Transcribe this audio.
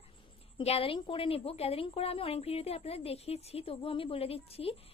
Gathering করে নেব। Gathering করে আমি অনেক ভিডিওতে আপনাদের দেখিয়েছি, তবুও আমি বলে দিচ্ছি।